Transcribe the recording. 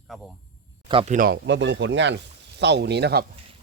ครับผม ครับพี่น้องมาเบิ่งผลงานเศร้านี้นะครับ